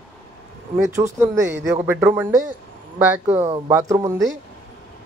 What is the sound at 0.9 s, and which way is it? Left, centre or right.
Speech, centre.